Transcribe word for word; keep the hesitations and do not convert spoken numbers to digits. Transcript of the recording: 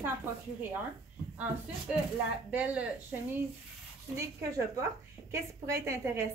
T'en procurer un. Ensuite, la belle chemise tunique que je porte. Qu'est-ce qui pourrait être intéressant?